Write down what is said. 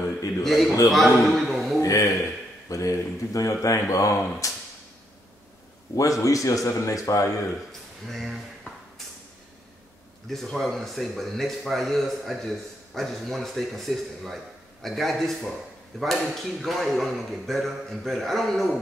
It do like a Yeah, he gonna follow little move. you, he gonna move. Yeah, but yeah, you keep doing your thing. But where you see yourself in the next 5 years? Man, this is hard one to say, but the next 5 years, I just want to stay consistent. Like, I got this far. If I just keep going, it's only gonna get better and better. I don't know.